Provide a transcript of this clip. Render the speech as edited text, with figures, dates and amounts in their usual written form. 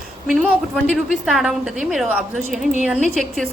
Minimum ఒక 20 rupees తేడా ఉంటుంది. మీరు అబ్జర్వ్ చేయండి. నేను అన్నీ చెక్.